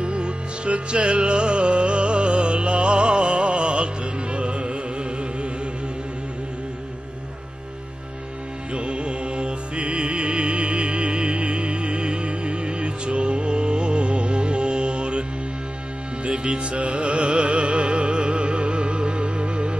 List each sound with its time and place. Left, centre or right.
0.0 s music: right
8.7 s music: right
16.3 s music: right